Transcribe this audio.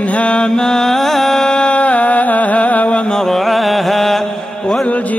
منها ماءها ومرعاها.